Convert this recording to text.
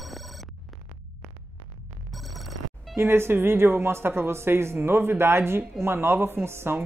E nesse vídeo eu vou mostrar para vocês novidade, uma nova função